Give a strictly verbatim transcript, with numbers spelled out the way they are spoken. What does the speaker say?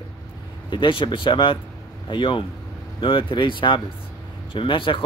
תדע שבשבת היום, know that today's Shabbos, שבמשך.